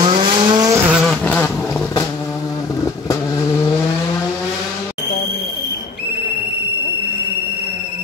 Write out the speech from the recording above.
(no speech)